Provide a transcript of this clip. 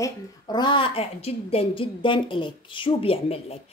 رائع جدا جدا لك. شو بيعمل لك؟